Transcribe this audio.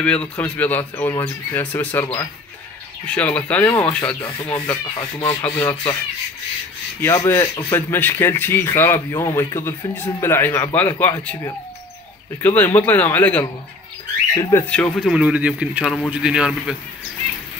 بيضت 5 بيضات أول ما جبتها، هسه بس 4. والشغله الثانية ما شادات وما ملقحات وما محضنات صح. يابا وفد مشكلتي خرب يوم يكض الفنجس من بلاعي مع بالك واحد كبير يكض يمطلع ينام على قلبه. بالبث شوفتهم الولد يمكن كانوا موجودين يعني بالبث.